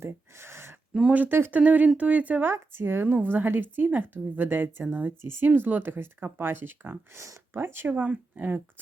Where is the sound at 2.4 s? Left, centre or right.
Right.